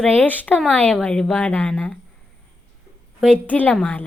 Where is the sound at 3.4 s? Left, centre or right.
Left.